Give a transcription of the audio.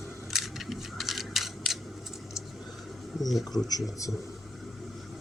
І закручується.